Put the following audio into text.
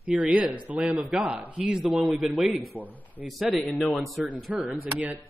Here he is, the Lamb of God. He's the one we've been waiting for. And he said it in no uncertain terms, and yet